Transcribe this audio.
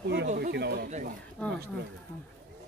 꿀하고 이렇게 나와갖고 맛있더라고요.